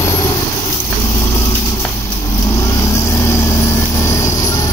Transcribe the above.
(no speech)